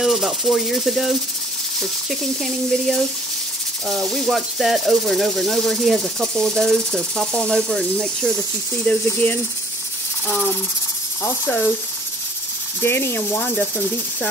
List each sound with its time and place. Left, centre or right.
0.0 s speech: centre
8.8 s speech: left
12.8 s speech: left